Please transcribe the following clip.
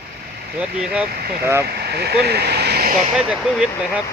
สวัสดีครับ ครับ คนปลอดภัยจากโควิดเหรอครับ